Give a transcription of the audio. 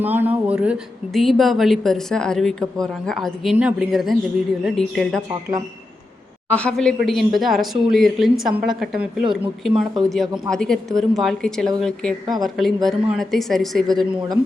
ஒரு தீபாவளி பரிசை அறிவிக்க போகிறாங்க. அது என்ன அப்படிங்கிறத இந்த வீடியோவில் டீட்டெயில்டாக பார்க்கலாம். அகவிலைப்படி என்பது அரசு ஊழியர்களின் சம்பள கட்டமைப்பில் ஒரு முக்கியமான பகுதியாகும். அதிகரித்து வரும் வாழ்க்கை செலவுகளுக்கேற்ப அவர்களின் வருமானத்தை சரி செய்வதன் மூலம்.